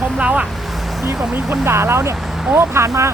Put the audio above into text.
ชมเราอ่ะ ดีกว่ามีคนด่าเราเนี่ยโอ้ผ่านมา